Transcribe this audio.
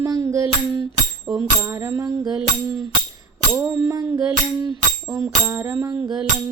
మంగళం ఓంకారమంగళం. ఓం మంగళం ఓంకారమంగళం.